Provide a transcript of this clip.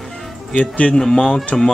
It didn't amount to much.